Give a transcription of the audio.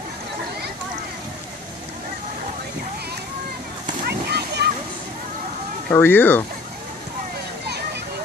How are you?